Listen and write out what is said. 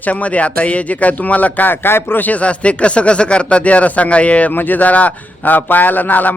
त्याच्यामध्ये आता हे जे काय तुम्हाला काय काय प्रोसेस असते, कसं कसं करतात ते जरा सांगा. हे म्हणजे जरा पायाला नाला.